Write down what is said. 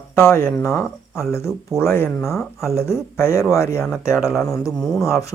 வட்டா எண்ணா அல்லது புல எண்ணா அல்லது பெயர் வாரியான தேடலான்னு வந்து 3 ஆப்ஷன்.